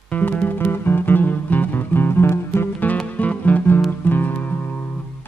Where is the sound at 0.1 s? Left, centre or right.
Left.